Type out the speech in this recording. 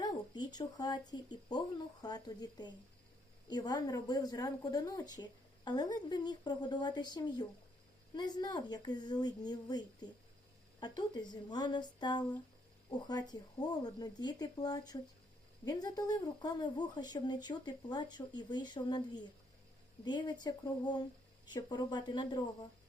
У піч у хаті і повну хату дітей. Іван робив зранку до ночі, але ледь би міг прогодувати сім'ю. Не знав, як із злиднів вийти. А тут і зима настала. У хаті холодно, діти плачуть. Він затулив руками вуха, щоб не чути плачу, і вийшов на двір. Дивиться кругом, щоб порубати на дрова.